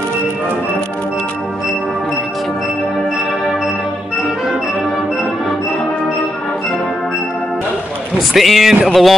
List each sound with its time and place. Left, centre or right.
8.2 s speech: centre